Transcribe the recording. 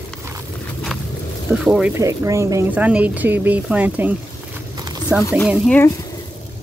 Before we pick green beans, I need to be planting something in here.